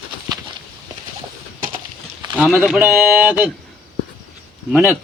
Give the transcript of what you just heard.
આમે તો પડે કે મને.